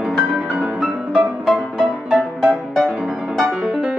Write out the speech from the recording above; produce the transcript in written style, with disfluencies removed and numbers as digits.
(no speech)